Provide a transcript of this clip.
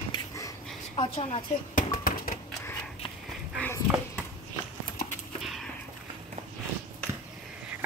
I'll try not to.